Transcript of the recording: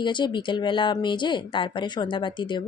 ঠিক আছে, বিকেলবেলা মেজে তারপরে সন্ধ্যাবাতি দেবো।